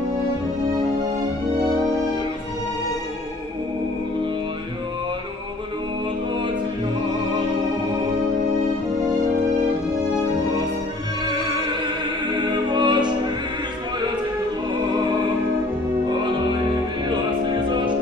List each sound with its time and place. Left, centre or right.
12.7 s music: centre
17.6 s music: centre